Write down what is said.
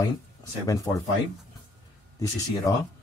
745. This is 0.